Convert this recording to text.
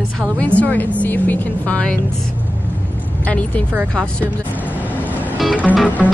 This Halloween store and see if we can find anything for our costumes.